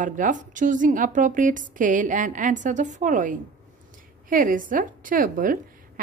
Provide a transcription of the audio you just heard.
Graph, choosing appropriate scale and answer the following. Here is the table.